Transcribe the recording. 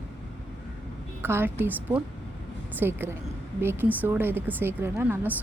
1/4 teaspoon சேர்க்குறேன். Baking soda எதுக்கு சேர்க்குறேன்னா நல்லா.